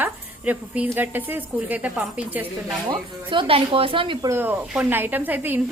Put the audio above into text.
రేపు ఫీజు కట్టేసి స్కూల్కి అయితే పంపించేస్తున్నాము. సో దానికోసం ఇప్పుడు కొన్ని ఐటమ్స్ అయితే ఇంట్లో.